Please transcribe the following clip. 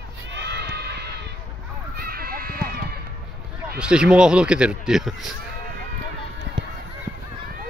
そして紐がほどけてるっていう。